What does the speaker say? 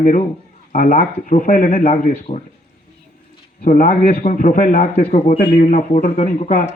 మీరు ఆ lock profile అనేది లాక్ చేసుకోండి. సో లాక్ చేసుకొని ప్రొఫైల్ లాక్ చేసుకోకపోతే మీరు నా ఫోటోలతో ఇంకొక.